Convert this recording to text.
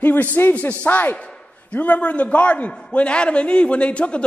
He receives his sight. You remember in the garden when Adam and Eve, when they took of the